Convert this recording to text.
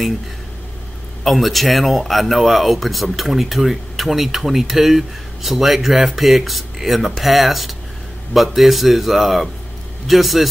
On the channel, I know I opened some 2022 select draft picks in the past, but this is just this.